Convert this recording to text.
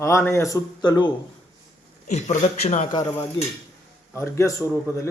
ಆನೆಯ ಸುತ್ತಲೂ ಈ ಪ್ರದಕ್ಷಿಣಾಕಾರವಾಗಿ ಅರ್ಘ್ಯ ಸ್ವರೂಪದಲ್ಲಿ.